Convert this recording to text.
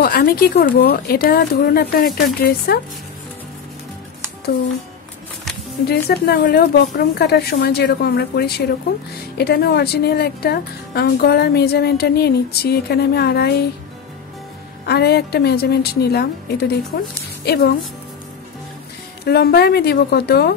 আমি কি করব, এটা ধরুন আপনার একটা ড্রেস আপ, তো ড্রেস আপ না হলেও বক্রম কাটার সময় যেরকম আমরা করি সেরকম এটা আমি অরিজিনাল একটা গলার মেজারমেন্টটা নিয়ে নিচ্ছি। এখানে আমি আড়াই আড়াই একটা মেজারমেন্ট নিলাম, এটা দেখুন। এবং লম্বায় আমি দিব কত?